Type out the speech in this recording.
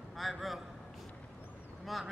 All right, bro. Come on.